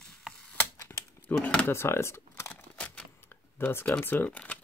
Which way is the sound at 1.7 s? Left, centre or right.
Left.